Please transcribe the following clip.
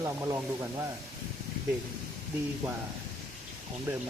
เรามาลองดูกันว่า เบรกดีกว่า ของเดิมไหม